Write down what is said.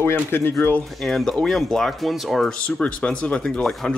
OEM kidney grille, and the OEM black ones are super expensive. I think they're like hundreds